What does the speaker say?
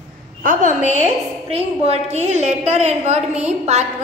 अब हमें spring board की letter and word me part.